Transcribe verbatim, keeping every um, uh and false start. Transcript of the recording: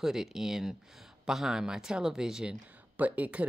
Put it in behind my television, but it could